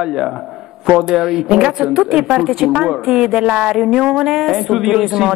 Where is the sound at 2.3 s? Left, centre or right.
Centre.